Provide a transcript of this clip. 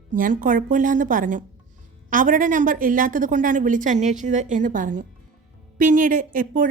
ഞാൻ കുഴപ്പമില്ല എന്ന് പറഞ്ഞു. അവരുടെ നമ്പർ ഇല്ലാത്തത് കൊണ്ടാണ് വിളിച്ചന്വേഷിച്ചത് എന്ന് പറഞ്ഞു. പിന്നീട് എപ്പോഴാണ്.